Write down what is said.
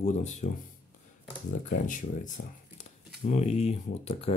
Годом все заканчивается. Ну и вот такая.